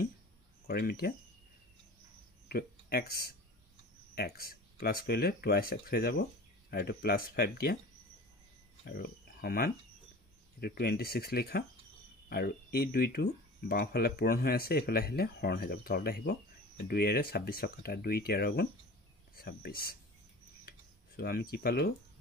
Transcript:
কৰিম এতিয়া। তো x x plus কৰিলে টুৱাইচ এক্স হৈ যাব আৰু এইটো প্লাছ 5 দিয়া আৰু সমান এইটো 26 লিখা। আৰু এই দুইটো বাওঁফালে পূৰণ হৈ আছে, এইফালে আহিলে হৰণ হৈ যাব, তলত আহিব। দুইয়েৰে 26ক কাটা, 2 13 গুণ 26। চ' আমি কি পালোঁ?